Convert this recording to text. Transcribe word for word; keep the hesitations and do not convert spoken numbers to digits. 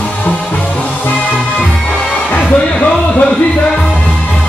Eso, viejo, saludcita.